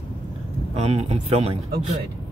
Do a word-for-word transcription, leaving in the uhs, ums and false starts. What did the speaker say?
Um, I'm filming. Oh, good.